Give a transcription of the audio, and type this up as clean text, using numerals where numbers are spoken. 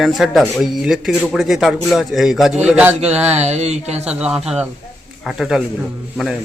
Cancer ডাল, ওই ইলেকট্রিকের উপরে যে তারগুলো আছে, এই গাছগুলো। গাছগুলো, হ্যাঁ, এই ক্যান্সার ডাল, আঠা ডাল। আটা ডালগুলো মানে।